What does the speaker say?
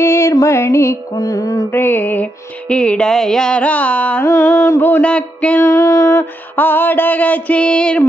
சீர்மணி குன்றே இடையராம்புனக்கில் ஆடக சீர்.